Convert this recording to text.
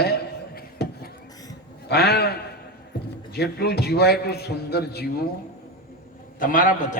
પણ જેટલું જીવાય એટલું સુંદર જીવવું. તમારા બધા.